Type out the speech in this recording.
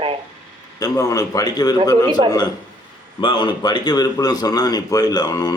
ஏன்பா உனக்கு படிக்க விருப்பம் இல்லைன்னு சொன்னேன். பா, உனக்கு படிக்க விருப்பம்னு சொன்னால் நீ போயிடல, ஒன்றும்.